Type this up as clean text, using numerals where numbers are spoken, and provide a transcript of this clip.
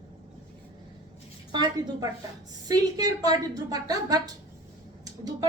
Party dupatta, সিল্কের party dupatta, but.